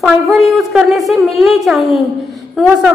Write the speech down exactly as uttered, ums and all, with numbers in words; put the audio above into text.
Fibre use करने से मिलनी चाहिए, वो सब।